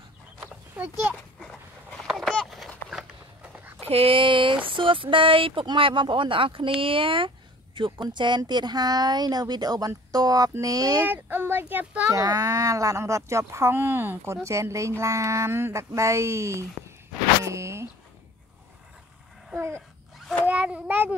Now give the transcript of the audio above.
ខេសួស្តីពុកម៉ែបងប្អូនទាំងអស់គ្នាជួបកូនចែនទៀតហើយនៅវីដេអូបន្ទាប់នេះចាឡានអមរត់ជាប់ផុងកូនចែនលេងឡានដឹកដីនេះ ឡានដេញ។